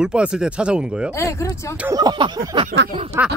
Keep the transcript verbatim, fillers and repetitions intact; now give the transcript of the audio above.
물 빠졌을 때 찾아오는 거예요? 네, 그렇죠.